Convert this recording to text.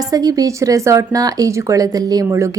ಖಾಸಗಿ ಬೀಚ್ ರೆಸಾರ್ಟ್ನ ಈಜುಕೊಳದಲ್ಲಿ ಮುಳುಗಿ.